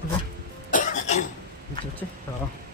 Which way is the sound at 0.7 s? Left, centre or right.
Left.